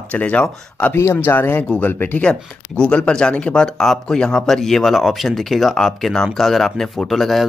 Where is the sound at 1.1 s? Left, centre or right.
Left.